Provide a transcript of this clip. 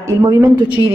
Il Movimento Civico.